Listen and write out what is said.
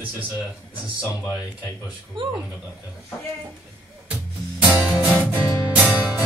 This is a song by Kate Bush called Running Up That Hill. Yay.